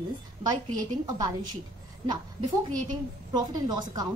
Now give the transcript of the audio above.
By creating a balance sheet. Now, before creating profit and loss account,